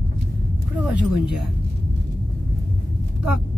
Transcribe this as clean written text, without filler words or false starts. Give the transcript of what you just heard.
그래가지고 이제 딱.